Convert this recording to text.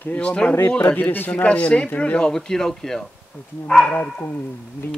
Eu amarrei para direcionar ele, entendeu? Sempre, ó, vou tirar o que é, ó. Eu tinha amarrado com linha.